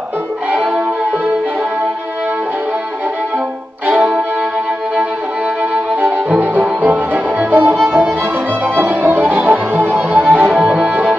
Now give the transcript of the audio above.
(no speech)